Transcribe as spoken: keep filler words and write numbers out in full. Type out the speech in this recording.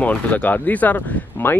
Onto the car. These are my